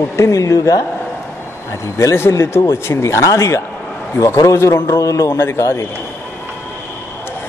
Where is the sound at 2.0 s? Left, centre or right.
Left.